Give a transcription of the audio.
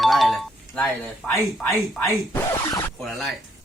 ไล่เลย ไล่เลย ไปไปไป คนละไล่